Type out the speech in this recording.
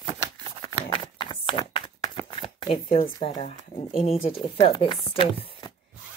Yeah, that's it. It feels better. It felt a bit stiff.